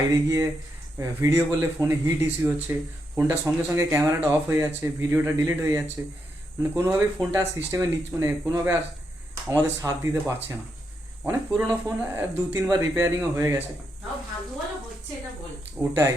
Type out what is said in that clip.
বাইরে গিয়ে ভিডিও করলে ফোনে হিট ইস্যু হচ্ছে, ফোনটা সঙ্গে সঙ্গে ক্যামেরাটা অফ হয়ে যাচ্ছে, ভিডিওটা ডিলিট হয়ে যাচ্ছে। মানে কোনোভাবেই ফোনটা সিস্টেমে নিচ, মানে কোনোভাবে আর আমাদের সাথ দিতে পারছে না। অনেক পুরোনো ফোন, 2-3 বার রিপেয়ারিংও হয়ে গেছে। তাও ভাগ্য ভালো হচ্ছে এটা বল। ওটাই।